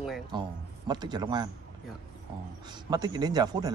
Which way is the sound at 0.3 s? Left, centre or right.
Centre.